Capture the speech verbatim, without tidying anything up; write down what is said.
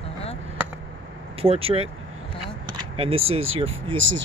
Uh-huh. Portrait, Uh-huh. and this is your this is.